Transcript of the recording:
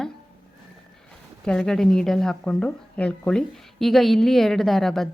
ಕೆಳಗಡೆ ನೀಡಲ್ ಹಾಕ್ಕೊಂಡು ಎಳ್ಕೊಳ್ಳಿ. ಈಗ ಇಲ್ಲಿ ಎರಡು ದಾರ.